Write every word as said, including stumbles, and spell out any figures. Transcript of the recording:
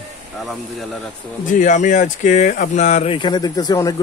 আলহামদুলিল্লাহ রাখছে ভালো। জি, আমি আজকে আপনার এখানে দেখতেছি অনেক।